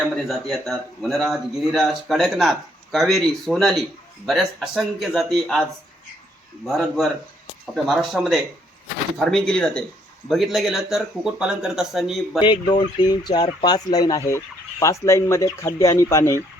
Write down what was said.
यामध्ये जाती येतात वनराज, गिरिराज, कडकनाथ, कावेरी, सोनाली, बऱ्याच असंख्य जाती आज भारतभर आपल्या महाराष्ट्रामध्ये त्याची फार्मिंग केली जाते. बघितलं गेलं तर कुक्कुटपालन करत असताना 1, 2, 3, 4, 5 लाईन आहे. 5 लाईनमध्ये खाद्य आणि पाणी.